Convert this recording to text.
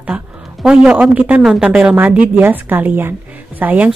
Oh ya Om, kita nonton Real Madrid ya sekalian. Sayang.